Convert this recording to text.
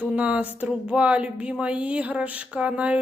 У нас труба, любима іграшка.